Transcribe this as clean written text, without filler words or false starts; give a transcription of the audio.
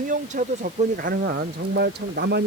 승용차도 접근이 가능한 정말 남한이.